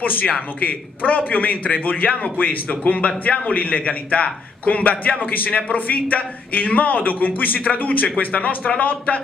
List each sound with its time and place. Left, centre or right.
0.0 s a man's voice: left
3.5 s a man's voice: left